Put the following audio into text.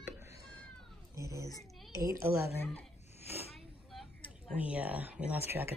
It is 8:11. We lost track of